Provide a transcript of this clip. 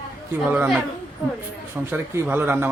কি ভালো রান্না সংসারে, কি ভালো রান্না?